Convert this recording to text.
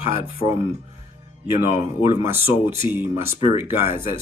Had from, you know, all of my soul team, my spirit guides,